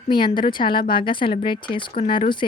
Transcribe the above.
మీ అందరూ చాలా బాగా సెలబ్రేట్ చేసుకున్నారు.